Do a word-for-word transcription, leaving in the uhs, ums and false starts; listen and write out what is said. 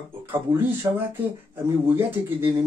قبولی شوه که امی هویتی که.